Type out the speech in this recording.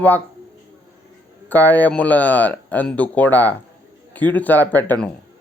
వాక్కాయములందు కూడా కీడు తలపెట్టను.